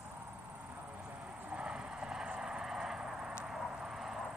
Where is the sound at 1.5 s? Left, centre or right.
Right.